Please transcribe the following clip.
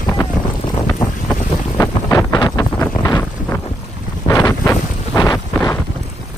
(no speech)